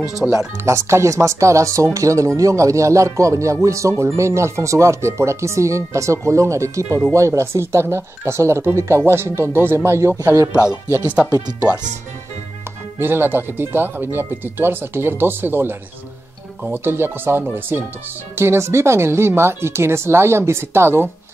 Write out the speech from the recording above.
Un Solarte. Las calles más caras son Jirón de la Unión, Avenida Larco, Avenida Wilson, Colmena, Alfonso Ugarte. Por aquí siguen Paseo Colón, Arequipa, Uruguay, Brasil, Tacna, Paseo de la República, Washington, 2 de Mayo y Javier Prado. Y aquí está Petit Thouars. Miren la tarjetita, Avenida Petit Thouars, alquiler $12. Con hotel ya costaba 900. Quienes vivan en Lima y quienes la hayan visitado,